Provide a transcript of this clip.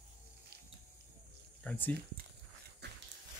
Can see.